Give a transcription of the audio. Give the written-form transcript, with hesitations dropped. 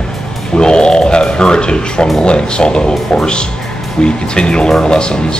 will all have heritage from the Lynx, although, of course, we continue to learn lessons.